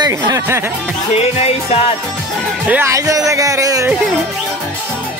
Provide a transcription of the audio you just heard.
6 नहीं, 7. हे ऐसा काय रे?